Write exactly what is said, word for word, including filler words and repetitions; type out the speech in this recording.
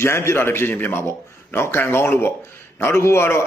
ရမ်းပစ်တာလည်းဖြစ်ချင်းဖြစ်မှာပေါ့နော်ကံကောင်းလို့ပေါ့။နောက်တစ်ခုကတော့